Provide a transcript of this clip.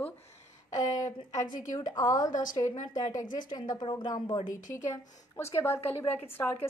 Execute all the statement that exist in the program body, ठीक है। उसके बाद curly bracket start के।